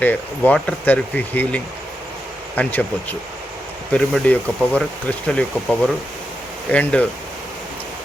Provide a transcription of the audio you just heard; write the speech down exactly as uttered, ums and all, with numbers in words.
Water therapy healing అని చెప్పొచ్చు. Pyramid యొక్క పవర్, క్రిస్టల్ యొక్క పవరు అండ్.